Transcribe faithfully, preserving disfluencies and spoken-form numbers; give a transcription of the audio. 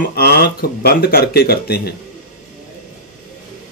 आंख बंद करके करते हैं।